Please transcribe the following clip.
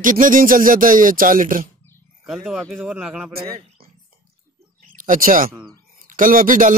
कितने दिन चल जाता है ये 4 लीटर? कल तो वापस और नाखना पड़ेगा। अच्छा, कल वापस डालना।